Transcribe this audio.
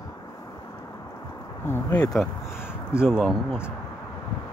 О, это взяла, вот.